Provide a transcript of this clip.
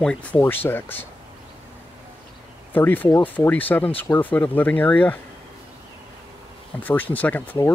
0.46. 3447 square foot of living area on first and second floor.